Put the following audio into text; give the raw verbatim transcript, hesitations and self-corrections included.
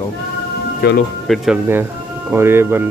चलो फिर चलते हैं। और ये बन।